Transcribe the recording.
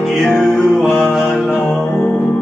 You alone.